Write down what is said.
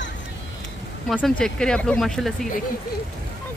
मौसम चेक करें आप लोग माशाल्लाह से, ये देखिए।